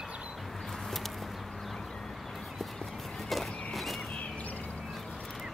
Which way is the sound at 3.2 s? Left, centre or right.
Centre.